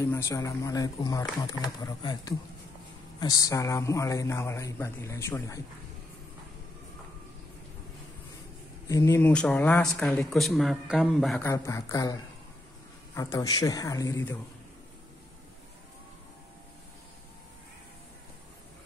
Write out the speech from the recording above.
Assalamualaikum warahmatullahi wabarakatuh. Assalamualaikum wa ala ibadillahi sholihin. Ini musola sekaligus makam Mbah Bakal atau Syekh Ali Ridho.